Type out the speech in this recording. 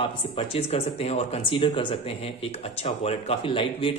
आप इसे परचेज कर सकते हैं और कंसीडर कर सकते हैं एक अच्छा वॉलेट। काफी लाइट वेट।